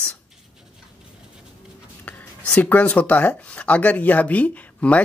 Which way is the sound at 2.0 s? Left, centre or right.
Left.